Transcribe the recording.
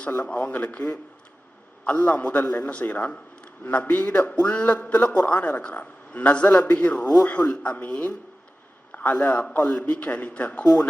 வஸல்லம் அவங்களுக்கு அல்லாஹ் முதல்ல என்ன செய்கிறான்? நபீட உள்ளத்துல குர்ஆன் இறக்குறான். நஸல பிஹி ரூஹுல் அமீன் அலா கல்பிக லிதகூன.